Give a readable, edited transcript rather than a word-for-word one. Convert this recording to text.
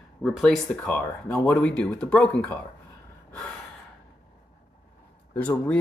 Replace the car. Now what do we do with the broken car? There's a real